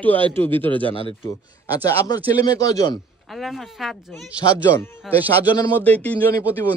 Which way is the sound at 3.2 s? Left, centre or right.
Centre.